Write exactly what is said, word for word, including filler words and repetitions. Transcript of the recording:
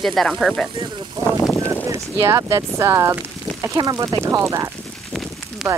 Did that on purpose. Yep, that's, uh, I can't remember what they call that, but.